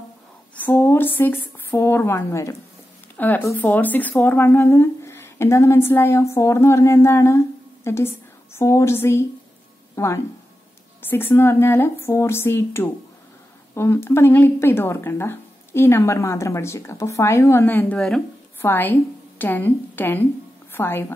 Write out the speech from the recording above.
4 6 4 1 വരും. അപ്പോൾ 4 6 4 1 വന്ന് എന്താന്ന് മനസ്സിലായോ? 4 എന്ന് പറഞ്ഞാൽ എന്താണ്? That is 4C1. 6 എന്ന് പറഞ്ഞാൽ 4C2. അപ്പം നിങ്ങൾ ഇപ്പം ഇത് ഓർക്കണ്ട, ഈ നമ്പർ മാത്രം പഠിച്ചേക്കുക. അപ്പോൾ 5 വന്നാൽ എന്ത് വരും? 5 10 10 5.